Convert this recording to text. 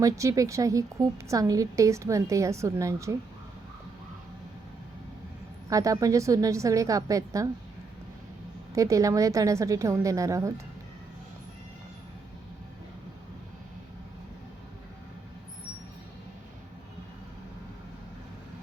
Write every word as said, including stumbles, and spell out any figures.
मच्छीपेक्षा ही खूप चांगली टेस्ट बनते ह्या सुरणांची. आता आपण जे सुरणाचे सगळे काप आहेत ना ते तेलामध्ये तळण्यासाठी ठेवून देणार आहोत.